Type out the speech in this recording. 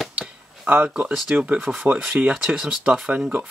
I got the steelbook for 43. I took some stuff in and got